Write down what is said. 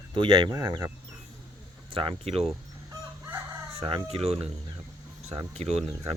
ตัวใหญ่มากนะครับ3 กิโล 3 กิโล1นะครับ3 กิโล1 3